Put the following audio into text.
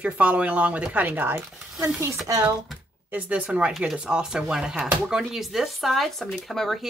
If you're following along with the cutting guide. And then piece L is this one right here that's also 1.5. We're going to use this side, so I'm going to come over here.